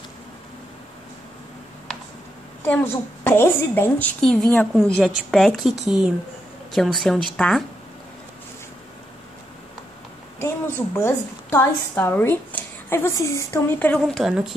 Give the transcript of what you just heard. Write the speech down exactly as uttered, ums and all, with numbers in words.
Temos o presidente que vinha com o jetpack, que, que eu não sei onde tá. Temos o Buzz do Toy Story. Aí vocês estão me perguntando aqui.